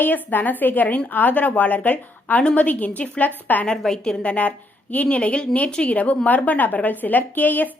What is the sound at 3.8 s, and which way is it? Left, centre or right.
Speech, centre.